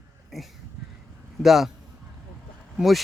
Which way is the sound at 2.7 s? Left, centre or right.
Centre.